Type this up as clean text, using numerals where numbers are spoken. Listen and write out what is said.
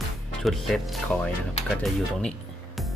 ชุดเซตคอยนะครับ ก็จะอยู่ตรงนี้